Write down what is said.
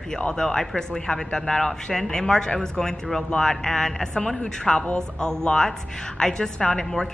Although I personally haven't done that option. In March, I was going through a lot, and as someone who travels a lot, I just found it more